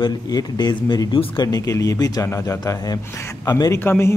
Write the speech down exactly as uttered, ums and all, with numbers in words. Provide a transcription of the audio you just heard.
Eight days में reduce करने के लिए भी जाना जाता है। अमेरिका में ही।